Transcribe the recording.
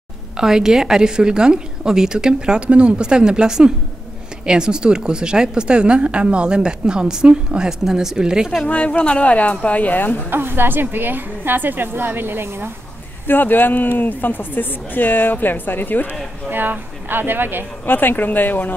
AEG er i full gang, og vi tok en prat med noen på stevneplassen. En som storkoser seg på stevnet, er Malin Betten Hansen og hesten hennes Ulrik. Fortell meg, hvordan er det å være her på AEG igjen? Åh, det er kjempegøy. Jeg har sett frem til det her veldig lenge nå. Du hadde jo en fantastisk opplevelse her i fjor. Ja, det var gøy. Hva tenker du om det i år nå?